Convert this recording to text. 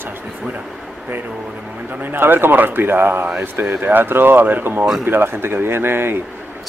De fuera, pero de momento no hay nada. A ver cómo respira este teatro, a ver cómo respira la gente que viene y.